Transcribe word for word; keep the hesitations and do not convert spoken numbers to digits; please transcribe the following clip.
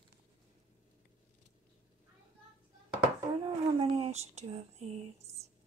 I don't know how many I should do of these.